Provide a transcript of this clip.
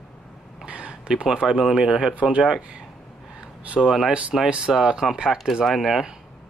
3.5 millimeter headphone jack. So a nice compact design there.